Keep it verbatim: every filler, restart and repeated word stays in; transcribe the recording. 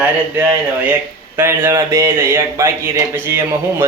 હારે જ બે ને એક ત્રણ જણા બે જાય, એક બાકી રહે, પછી એમાં શું?